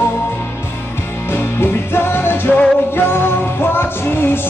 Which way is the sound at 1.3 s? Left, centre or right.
Left.